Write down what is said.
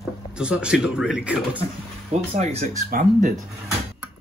It does actually look really good. Looks like it's expanded.